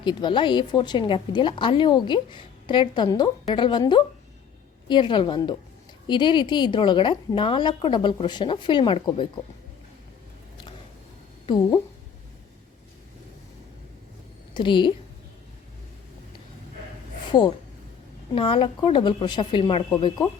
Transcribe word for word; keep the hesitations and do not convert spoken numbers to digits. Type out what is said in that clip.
ಹಾಕಿದ್ವಲ್ಲ, ಈ four chain gap ಇದೆಯಲ್ಲ, ಅಲ್ಲಿ ಹೋಗಿ ಥ್ರೆಡ್ ತಂದು ಎರಡರಲ್ಲಿ ಒಂದು, ಎರಡರಲ್ಲಿ ಒಂದು, ಇದೇ ರೀತಿ ಇದರೊಳಗಡೆ ನಾಲ್ಕು ಡಬಲ್ ಕ್ರೋಶನ ಫಿಲ್ ಮಾಡ್ಕೋಬೇಕು. Two, three, four, ನಾಲ್ಕು double crochet fill ಮಾಡ್ಕೋಬೇಕು.